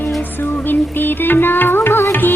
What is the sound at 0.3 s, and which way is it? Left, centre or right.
Music, left.